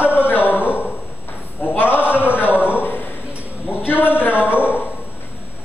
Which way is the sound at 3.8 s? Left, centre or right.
Left.